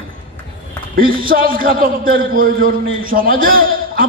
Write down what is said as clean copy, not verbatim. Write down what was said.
বিশ্বাসঘাতকদের প্রয়োজন নেই সমাজে।